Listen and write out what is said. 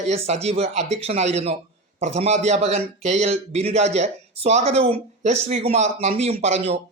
S Sajeev അധ്യക്ഷനായിരുന്നു. പ്രഥമാധ്യാപകൻ KL Binuraj സ്വാഗതവും S Sreekumar നന്ദിയും പറഞ്ഞു.